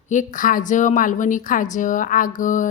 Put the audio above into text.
हे खाजं, मालवणी खाजं, आगळ.